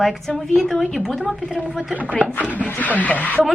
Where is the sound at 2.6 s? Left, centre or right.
Left.